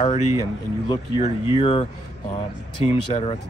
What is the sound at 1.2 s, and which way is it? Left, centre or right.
Speech, left.